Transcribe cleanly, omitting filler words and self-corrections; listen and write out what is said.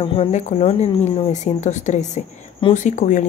Juan de Colón en 1913, músico, violinista.